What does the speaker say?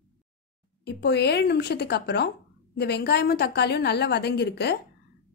இப்போ 7 நிமிஷத்துக்கு அப்புறம் இந்த வெங்காயமும் தக்காளியும் நல்லா வதங்கியிருக்கு.